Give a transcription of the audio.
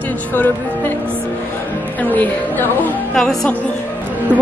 Photo booth pics, and we No. That was something.